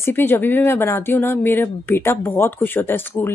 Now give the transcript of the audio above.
Recipe जब भी मैं बनाती हूँ ना, मेरा बेटा बहुत खुश होता है स्कूल।